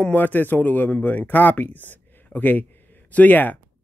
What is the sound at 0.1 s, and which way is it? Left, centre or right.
Speech, left.